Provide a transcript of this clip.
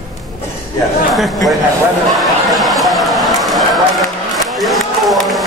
Yes. And whether this score.